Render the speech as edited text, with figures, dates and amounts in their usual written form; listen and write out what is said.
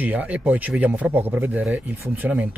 E poi ci vediamo fra poco per vedere il funzionamento.